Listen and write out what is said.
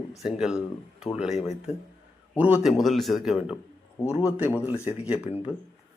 செங்கல் தூள்களையும் வைத்து உருவத்தை முதலில் செதுக்க வேண்டும். உருவத்தை முதலில் செதுக்கிய பின்பு.